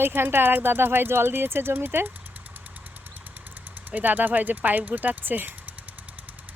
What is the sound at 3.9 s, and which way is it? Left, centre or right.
Speech, right.